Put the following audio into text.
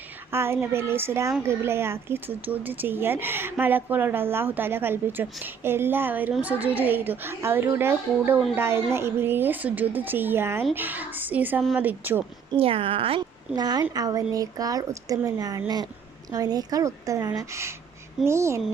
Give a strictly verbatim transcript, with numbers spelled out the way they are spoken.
ആദം നബി അലൈഹിസ്സലാം ഖിബ്ലയാക്കി സുജൂദ് ചെയ്യാൻ മലക്കുകളോട് അല്ലാഹു തആല കൽപ്പിച്ചു. എല്ലാവരും സുജൂദ് ചെയ്തു. അവരുടെ കൂടെ ഉണ്ടായിരുന്ന ഇബ്ലീസ് സുജൂദ് ചെയ്യാൻ വിസമ്മതിച്ചു. ഞാൻ ഞാൻ അവനേക്കാൾ ഉത്തമനാണ് അവനേക്കാൾ ഉത്തമനാണ്. നീ എന്നെ.